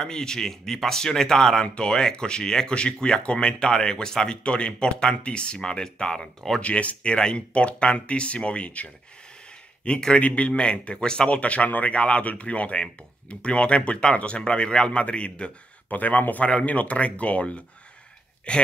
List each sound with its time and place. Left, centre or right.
0.0 s speech: centre
15.9 s speech: left